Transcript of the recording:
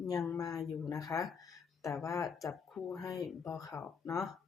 ยังมาอยู่นะคะ แต่ว่าจับคู่ให้บอเขาเนาะ